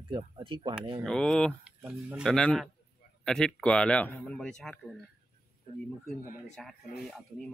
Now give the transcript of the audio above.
เกือบอาทิตย์กว่าแล้ว โอ้ มัน ตอนนั้นอาทิตย์กว่าแล้ว มันบริชาร์จตัวนี้พอดีเมื่อคืนกับบริชาร์จก็เลยเอาตัวนี้